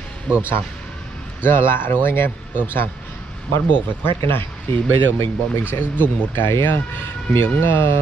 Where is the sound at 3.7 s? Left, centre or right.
Left.